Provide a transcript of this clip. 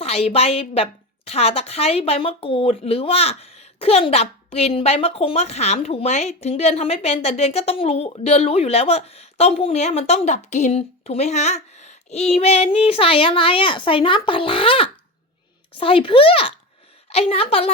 ส่ใบแบบข่าตะไคร้ใบมะกรูด หรือว่าเครื่องดับกลิ่นใบมะขามถูกไหมถึงเดือนทำไม่เป็นแต่เดือนก็ต้องรู้เดือนรู้อยู่แล้วว่าต้มพวกนี้มันต้องดับกลิ่นถูกไหมฮะอีเวนนี่ใส่อะไรอะใส่น้ำปลาร้า ใส่เพื่อ ไอ้น้ำปลาร้า